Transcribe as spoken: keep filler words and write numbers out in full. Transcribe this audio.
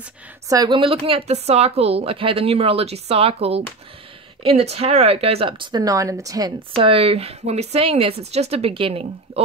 So when we're looking at the cycle, okay, the numerology cycle, in the tarot, it goes up to the nine and the ten. So when we're seeing this, it's just a beginning.